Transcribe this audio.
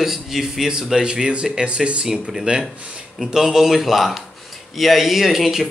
Difícil das vezes é ser simples, né? Então vamos lá. E aí a gente